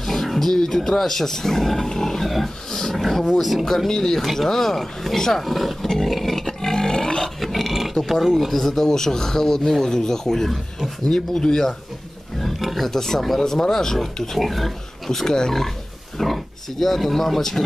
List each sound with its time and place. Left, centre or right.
0.0 s speech: centre
2.2 s wild animals: centre
2.9 s speech: centre
3.6 s speech: centre
3.9 s speech: left
4.2 s speech: centre
6.7 s roar: left
7.3 s dog: centre
8.0 s speech: centre
12.4 s pig: centre
12.6 s speech: centre
14.3 s speech: centre
15.1 s speech: left
16.2 s speech: centre